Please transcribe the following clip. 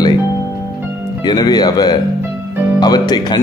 எனவே அவர் அவற்றை.